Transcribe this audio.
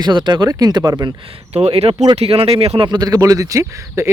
হাজার টাকা করে কিনতে পারবেন। তো এটার পুরো ঠিকানাটাই আমি এখন আপনাদেরকে বলে দিচ্ছি। তো।